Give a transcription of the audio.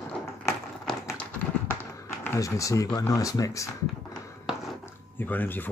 As you can see, you've got a nice mix. You've got an MG4.